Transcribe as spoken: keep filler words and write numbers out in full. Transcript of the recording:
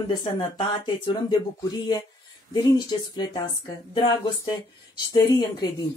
De sănătate, îți urăm de bucurie, de liniște sufletească, dragoste și tărie în credință.